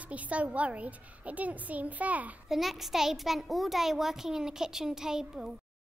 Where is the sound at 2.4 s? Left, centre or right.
Centre.